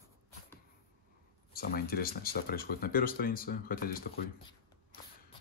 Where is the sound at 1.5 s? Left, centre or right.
Left.